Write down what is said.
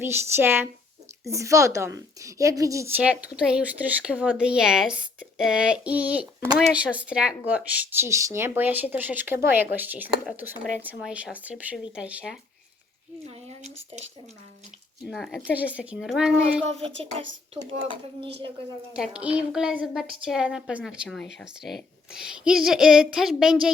Oczywiście z wodą. Jak widzicie, tutaj już troszkę wody jest i moja siostra go ściśnie, bo ja się troszeczkę boję go ścisnąć. O, tu są ręce mojej siostry, przywitaj się. No i on jest też normalny. No, też jest taki normalny. Go wycieka z tu, bo pewnie źle go zawiązała. Tak, i w ogóle zobaczcie na paznokcie mojej siostry. I też będzie.